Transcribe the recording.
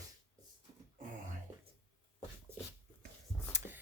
Ой.